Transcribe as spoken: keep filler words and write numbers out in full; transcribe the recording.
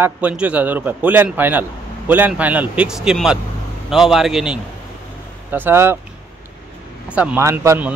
लाख पंचवीस हजार रुपये, full and final, full and final, fix किंमत, नो बार्गेनिंग. तसा असा मानपान म्हणून.